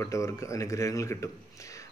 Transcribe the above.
പ്പെട്ടവർക്ക് അനുഗ്രഹങ്ങൾ കിട്ടും.